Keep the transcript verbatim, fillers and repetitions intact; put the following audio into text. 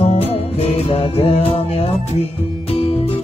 Tomber la dernière pluie.